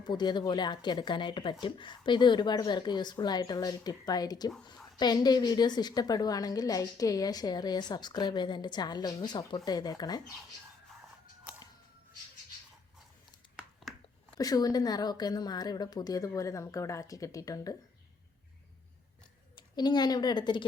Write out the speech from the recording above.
പുതിയതുപോലെ ആക്കിയെടുക്കാനായിട്ട് പറ്റും. അപ്പോൾ ഇത് ഒരുപാട് പേർക്ക് യൂസ്ഫുൾ ആയിട്ടുള്ള ഒരു ടിപ്പായിരിക്കും. അപ്പോൾ എന്റെ ഈ വീഡിയോസ് ഇഷ്ടപ്പെടുവാണെങ്കിൽ ലൈക്ക് ചെയ്യുക, ഷെയർ ചെയ്യുക, സബ്സ്ക്രൈബ് ചെയ്ത് എന്റെ ചാനലൊന്ന് സപ്പോർട്ട് ചെയ്തേക്കണേ. അപ്പോൾ ഷൂവിന്റെ നിറമൊക്കെ ഒന്ന് മാറി ഇവിടെ പുതിയതുപോലെ നമുക്കിവിടെ ആക്കി കിട്ടിയിട്ടുണ്ട്. ഇനി ഞാനിവിടെ എടുത്തിരിക്കുന്നത്